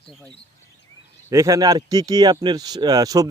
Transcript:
পাই। এখানে আর কি কি আপনার সবজি?